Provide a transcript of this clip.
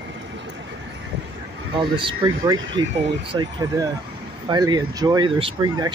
All the spring break people, it's like can finally enjoy their spring.